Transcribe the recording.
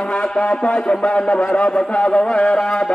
Hako bhajamāno varo bhagavā.